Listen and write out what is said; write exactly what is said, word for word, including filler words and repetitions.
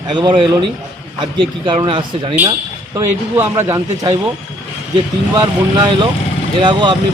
একবারও এলোনি। আজকে কী কারণে আসছে জানি না। তবে এটুকু আমরা জানতে চাইবো যে তিনবার বন্যা এলো, এর আগেও আপনি।